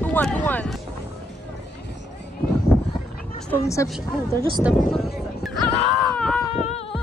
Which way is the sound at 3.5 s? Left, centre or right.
Centre.